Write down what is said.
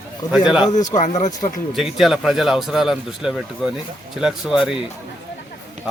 జగిత్యాల ప్రజల అవసరాలను దృష్టిలో పెట్టుకొని చిలక్స్ వారి.